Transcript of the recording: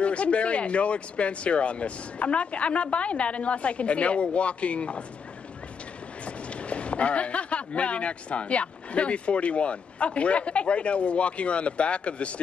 We're sparing no expense here on this. I'm not buying that unless I can see it. And now we're walking. All right, maybe next time. Yeah. Maybe 41. Okay. Right now we're walking around the back of the studio.